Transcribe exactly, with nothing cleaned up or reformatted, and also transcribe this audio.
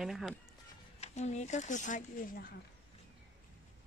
นะครับ ตรงนี้ก็คือพระยืนนะครับ